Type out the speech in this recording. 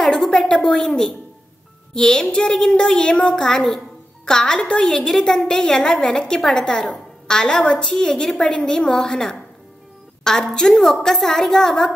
అడుగు పెట్టబోయింది. ఏం జరిగిందో ఏమో కాని కాలుతో ఎగిరితంతే ఎలా వెనక్కి పడతారో అలా వచ్చి ఎగిరిపడింది మోహన. అర్జున్ ఒక్కసారిగా అవాక్.